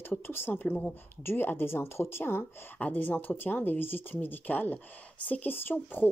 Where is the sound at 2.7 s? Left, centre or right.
Left.